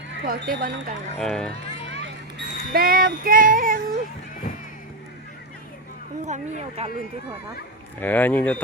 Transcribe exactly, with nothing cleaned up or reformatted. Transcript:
พวกเตะบอลน้ำกัน เออ แบบเก่งมึงคะมีโอกาสลุ้นจุดโทษนะ เออยิงจะ